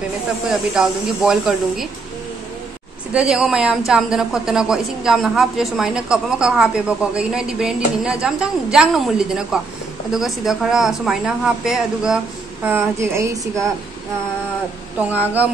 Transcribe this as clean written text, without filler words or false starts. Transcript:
मैं सब कुछ अभी डाल दूंगी, बॉईल कर दूंगी। सिदा येंगो मयाम चामदना खोतना को इसिंग जामना हापत्रे सुमाइना कप अमखक हापेबको कगिनो हाइदी बेरेंडिनिना जाम जांगना मुल्लिदना को। अदुगा सिदा खरा सुमाइना हापे। अदुगा हजिक अई सिगा तोंगागा।